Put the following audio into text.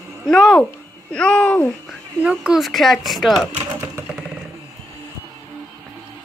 No! No! Knuckles catched up.